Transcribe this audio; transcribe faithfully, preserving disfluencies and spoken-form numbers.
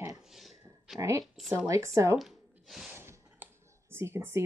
All right, so like so. So you can see